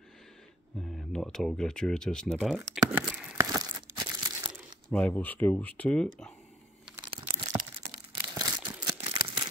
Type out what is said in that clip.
Not at all gratuitous in the back. Rival Schools 2.